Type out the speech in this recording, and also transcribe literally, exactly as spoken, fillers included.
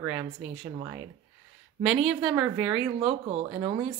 Programs nationwide. Many of them are very local and only